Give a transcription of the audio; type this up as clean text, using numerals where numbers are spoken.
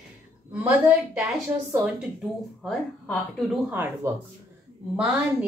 Mother dash her son to do hard work. माँ ने।